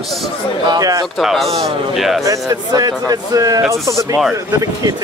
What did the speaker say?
Yeah. Doctor House. Yes. It's also smart. The big hit.